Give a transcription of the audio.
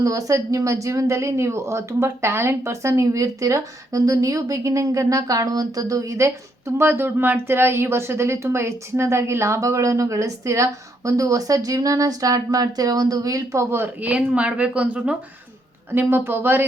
ಒಂದು ಹೊಸ ನಿಮ್ಮ ಜೀವನದಲ್ಲಿ ನೀವು ತುಂಬ ಟ್ಯಾಲೆಂಟ್ ಪರ್ಸನ್ ನೀವು ಇರ್ತೀರ. ಒಂದು ನ್ಯೂ ಬಿಗಿನಿಂಗನ್ನು ಕಾಣುವಂಥದ್ದು ಇದೆ. ತುಂಬ ದುಡ್ಡು ಮಾಡ್ತೀರಾ ಈ ವರ್ಷದಲ್ಲಿ, ತುಂಬ ಹೆಚ್ಚಿನದಾಗಿ ಲಾಭಗಳನ್ನು ಗಳಿಸ್ತೀರಾ. ಒಂದು ಹೊಸ ಜೀವನನ ಸ್ಟಾರ್ಟ್ ಮಾಡ್ತೀರಾ. ಒಂದು will power, ಏನು ಮಾಡಬೇಕು ಅಂದ್ರೂ ನಿಮ್ಮ ಪವರ್.